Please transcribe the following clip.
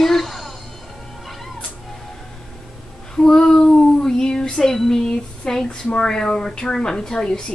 Woo, you saved me. Thanks, Mario. In return, let me tell you a secret.